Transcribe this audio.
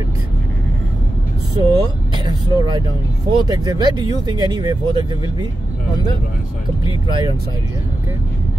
So slow right down. Fourth exit. Where do you think anyway fourth exit will be? On the right side. Complete right hand side, yeah. Okay.